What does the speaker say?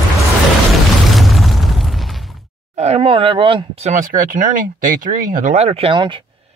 Good morning, everyone. Semi-Scratching Ernie, day 3 of the ladder challenge.